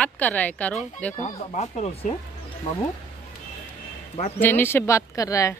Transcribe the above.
बात कर रहा है, करो देखो। बात करो उससे बाबू, बात करो। जेनी से बात कर रहा है।